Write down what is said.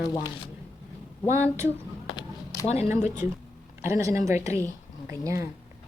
1. 1, 2. 1 and number 2. Ara na si number 3. Ganyan.